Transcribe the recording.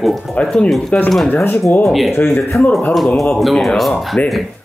알토는 여기까지만 이제 하시고 예. 저희 이제 테너로 바로 넘어가 볼게요. 넘어가겠습니다. 네.